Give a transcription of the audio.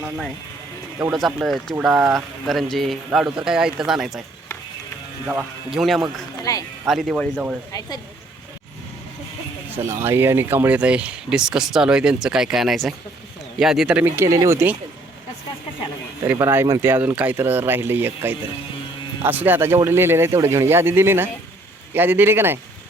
नाही, तेवढंच आपलं चिवडा, करंजी, लाडू तर काय आयतंच आणायचं आहे. जावा घेऊन या मग. आली दिवाळी जवळ. चला, आई आणि कमळीत आहे डिस्कस चालू आहे त्यांचं काय काय आणायचं आहे. यादी तर मी केलेली होती, तरी पण आई म्हणते अजून काय तर राहिलं एक काय तर. असू दे, आता जेवढं लिहिलेलं आहे तेवढं घेऊन ये. यादी दिली ना? यादी दिली का नाही?